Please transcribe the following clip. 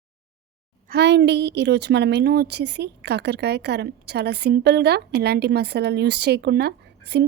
Hi అండి, ఈరోజు మన మెనూ వచ్చేసి కాకరకాయ కారం. చాలా సింపుల్గా, ఎలాంటి మసాలాలు యూస్ చేయకుండా.